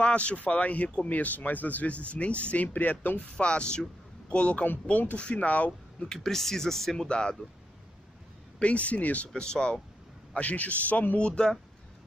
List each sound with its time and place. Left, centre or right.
0.0 s speech: left
3.3 s speech: left
4.9 s speech: left
6.1 s speech: centre
7.1 s speech: left
8.5 s speech: left
9.3 s speech: left
10.3 s speech: left
11.2 s speech: left